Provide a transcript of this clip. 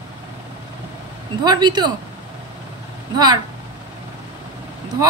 ধরবি তো, ধর ধর।